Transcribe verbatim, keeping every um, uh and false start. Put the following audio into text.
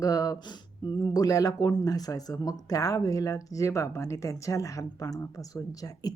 बोलायला कोण नसायचं. मग त्यावेळेला जे बाबांनी त्यांच्या लहानपणापासूनच्या.